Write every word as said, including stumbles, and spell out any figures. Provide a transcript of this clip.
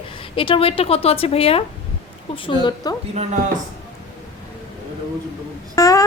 এটার ওয়েটটা কত আছে ভাইয়া? খুব সুন্দর তো। তিন আনা। এটা ওজনটা বলছি।